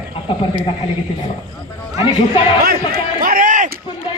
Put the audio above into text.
आता परत एकदा खाली घेतलेला आहे आणि घुसाडा. सुंदर.